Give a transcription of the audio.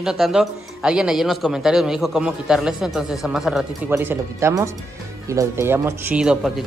Notando, alguien allí en los comentarios me dijo cómo quitarle esto, entonces más al ratito igual y se lo quitamos y lo detallamos chido, porque